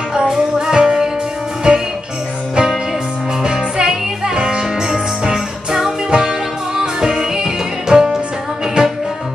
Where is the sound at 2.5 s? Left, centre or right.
Right.